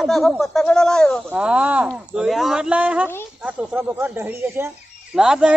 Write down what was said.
પતંગડો લાવ્યો. હા, દોયડું લાયા. આ છોકરા બોકરા ઢળી જશે. ના.